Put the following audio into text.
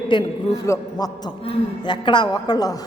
పెట్టాను గ్రూప్లో మొత్తం, ఎక్కడా ఒకళ్ళు.